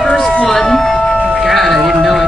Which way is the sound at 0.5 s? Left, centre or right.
Centre.